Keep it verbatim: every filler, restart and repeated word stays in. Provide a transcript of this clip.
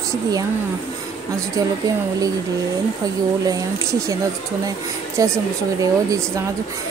시디 양 안수결로 빼면 올리기래 파기 올라 양 치신다 토네 자서 무슨 그래 어디 지장아도.